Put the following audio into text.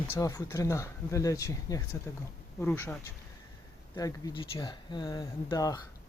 Cała futryna wyleci, nie chcę tego ruszać. Tak jak widzicie, dach.